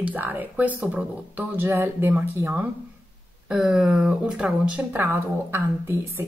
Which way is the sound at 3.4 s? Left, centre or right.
Centre.